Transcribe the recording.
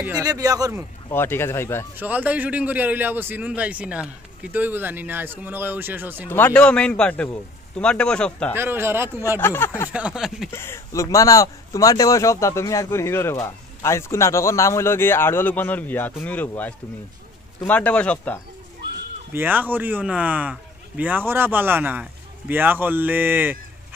দিলে বিয়া করমু। ও, ঠিক আছে ভাই, ভাই। সকাল থাকি শুটিং করিয়ার অইলে আবার সিনুন পাইছি না। কিতা অইবো জানি না, আইজকু মনে হয় ও শেষ হচ্ছে। তোমার দেবো মেইন পার্ট দেবো, তোমার দেবো সবটা। তেরো সারা তোমার দেবো। লুকমান আও, তোমার দেবো সবটা, তুমি আজকুর হিরো রে বা। আইজকু নাটকর নাম অইলো গি আড়ুয়া লুকমানর বিয়া, তুমি রে বা, আইজ তুমি। তোমার দেবো সবটা। বিয়া করিও না, বিয়া করা বালা নায়। বিয়া করলে